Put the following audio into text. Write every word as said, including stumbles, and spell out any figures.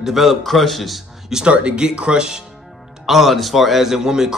Develop crushes. You start to get crushed on as far as in women.